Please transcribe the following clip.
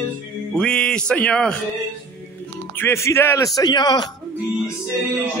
Oui, Seigneur. Tu es fidèle, Seigneur.